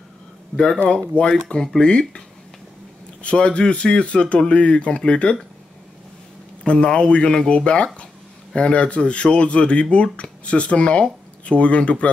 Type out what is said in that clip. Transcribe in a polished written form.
Data wipe complete. So as you see, it's totally completed. And now we're gonna go back, and as it shows the reboot system now. So we're going to press.